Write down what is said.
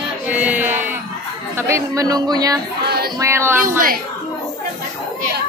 Yeay. Tapi menunggunya lumayan lama.